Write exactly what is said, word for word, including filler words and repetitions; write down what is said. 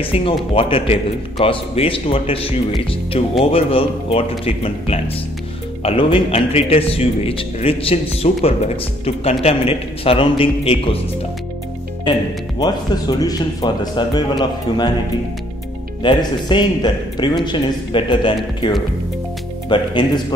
Rising of water table cause wastewater sewage to overwhelm water treatment plants, allowing untreated sewage rich in superbugs to contaminate surrounding ecosystem. Then, what's the solution for the survival of humanity? There is a saying that prevention is better than cure. But in this